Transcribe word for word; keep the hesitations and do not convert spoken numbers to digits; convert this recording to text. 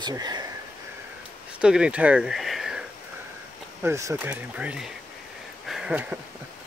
Still getting tired. But it's so goddamn pretty.